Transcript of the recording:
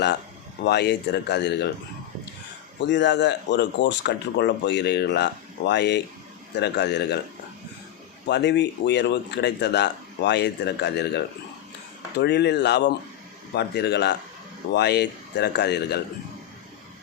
வாயை திறக்காதீர்கள். புதிதாக ஒரு கோர்ஸ் கற்றுக்கொள்ளப் போகிறீர்களா? வாயை திறக்காதீர்கள். பதவி உயர்வு கிடைத்ததா? வாயை திறக்காதீர்கள். தொழிலில் லாபம் பார்த்தீர்களா? வாயை திறக்காதீர்கள்.